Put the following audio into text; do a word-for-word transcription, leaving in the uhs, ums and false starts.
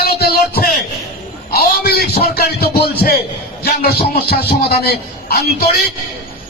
আদালতে লড়ছে। আওয়ামী লীগ সরকারই তো বলছে যে আমরা সমস্যার সমাধানে আন্তরিক।